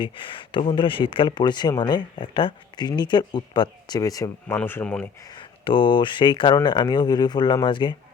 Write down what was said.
তো বন্ধুরা, শীতকাল পড়েছে মানে একটা পিকনিকের উৎপাত চেপেছে মানুষের মনে। তো সেই কারণে আমিও বেরিয়ে পড়লাম আজকে।